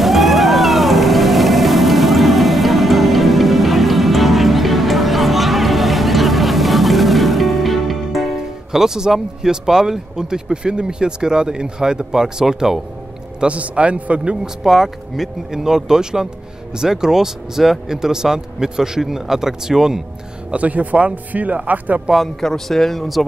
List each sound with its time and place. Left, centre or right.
0.0 s vehicle: centre
8.4 s speech: centre
13.4 s speech: right
14.6 s speech: centre
20.5 s speech: right
22.1 s speech: centre